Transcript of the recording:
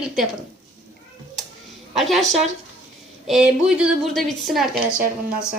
Birlikte yapalım. Arkadaşlar, bu video da burada bitsin arkadaşlar bundan sonra.